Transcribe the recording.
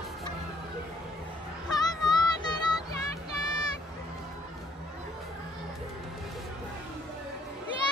Come on, little Jack Jack!